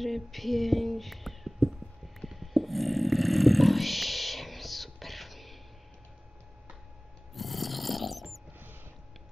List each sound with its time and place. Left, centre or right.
0.0 s speech: centre
2.2 s a sound: centre
7.3 s snoring: centre